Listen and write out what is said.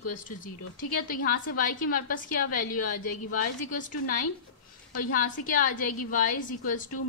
Equals to 0। ठीक है, तो यहाँ से y की हमारे पास क्या वैल्यू आ जाएगी, y is equals to 9, और यहाँ से क्या आ जाएगी, y is equals to।